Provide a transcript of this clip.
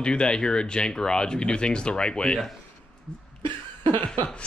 Do that here at Jank Garage. We do things the right way. Yeah.